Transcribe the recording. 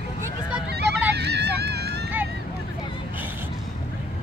ये किसका जूता बड़ा अजीब सा है।